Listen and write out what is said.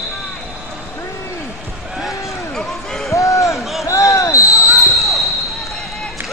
3, 2, 1, time!